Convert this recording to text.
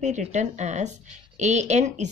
Be written as an is